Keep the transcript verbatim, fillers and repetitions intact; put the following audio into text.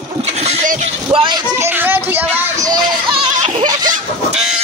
Chicken, Huawei chicken wetu jamani.